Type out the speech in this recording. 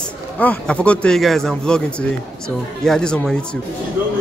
Oh, I forgot to tell you guys I'm vlogging today. So yeah, this is on my YouTube.